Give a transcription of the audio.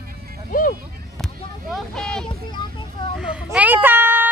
Okay. Eitan!